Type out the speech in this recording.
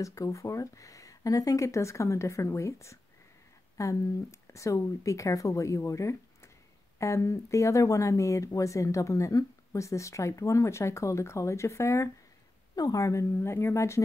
Just go for it. And I think it does come in different weights. So be careful what you order. The other one I made was in double knitting, was the striped one, which I called a college affair. No harm in letting your imagination.